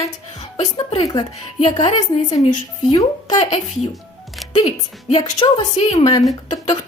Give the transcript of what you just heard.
Ось, наприклад, яка різниця між few та a few? Дивіться, якщо у вас є іменник, тобто